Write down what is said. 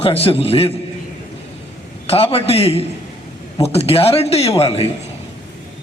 అవకాశం లేదు. కాబట్టి ఒక గ్యారంటీ ఇవ్వాలి.